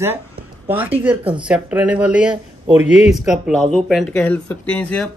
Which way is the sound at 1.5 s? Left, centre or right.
Centre.